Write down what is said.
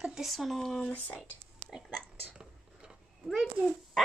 Put this one on the side, like that.